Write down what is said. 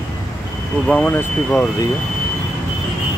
वो 52 HP power दी है।